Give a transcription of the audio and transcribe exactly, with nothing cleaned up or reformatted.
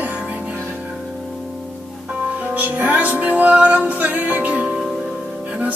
Staring at her. She asked me what I'm thinking, and I